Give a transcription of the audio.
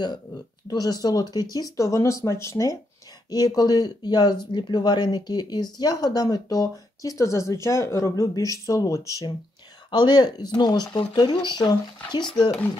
Дуже солодке тісто, воно смачне. І коли я ліплю вареники із ягодами, то тісто зазвичай роблю більш солодшим. Але знову ж повторю, що тісто